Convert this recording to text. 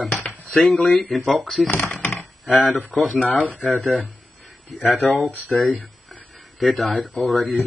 singly in boxes, and of course now the adults, they died already.